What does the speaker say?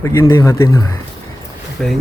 Pag hindi matino. Okay.